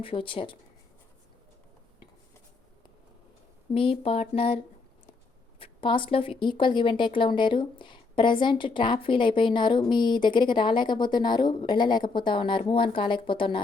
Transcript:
Future. Me partner పాస్ట్లో equal give and టేక్లో ఉండారు. Present trap feel అయిపోయినారు. మీ దగ్గరికి రాలేకపోతున్నారు, వెళ్ళలేకపోతా ఉన్నారు, మూవ్ ఆన్ కాలేకపోతున్నారు.